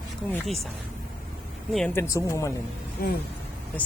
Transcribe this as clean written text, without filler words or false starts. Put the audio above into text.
ต้องมีที่สามนี่มันเป็นซุ้มของมันเลย อืม